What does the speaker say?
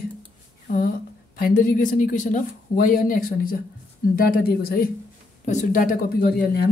Find the regression equation of y and x भनेको छ, data दिएको छ है। ल डाटा कपी गरिहाल्ने।